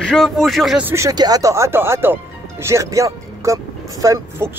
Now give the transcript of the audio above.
Je vous jure, je suis choqué. Attends, attends, attends. Gère bien comme femme. Faut que